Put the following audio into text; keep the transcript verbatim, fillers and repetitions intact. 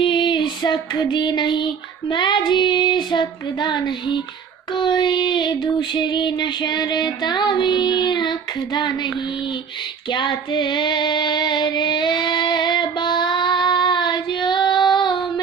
जी सकदी नहीं मैं, जी सकदा नहीं, कोई दूसरी नशरता भी रखदा नहीं। क्या तेरे बाजो।